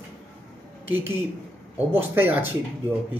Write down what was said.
কি কি অবস্থায় আছে বিডিও অফিস?